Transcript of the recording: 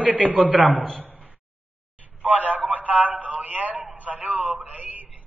¿Dónde te encontramos? Hola, ¿cómo están? ¿Todo bien? Un saludo por ahí.